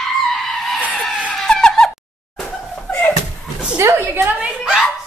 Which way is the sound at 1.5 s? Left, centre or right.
Centre.